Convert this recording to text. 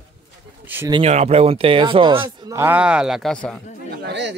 Sí, niño, no pregunté eso. Ah, la casa.